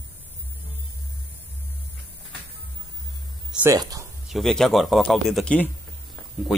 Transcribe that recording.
Certo. Deixa eu ver aqui agora. Colocar o dedo aqui. Com